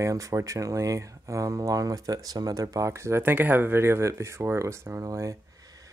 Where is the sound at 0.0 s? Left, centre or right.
Right.